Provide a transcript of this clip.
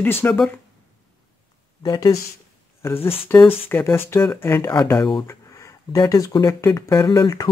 Snubber, that is resistance, capacitor and a diode that is connected parallel to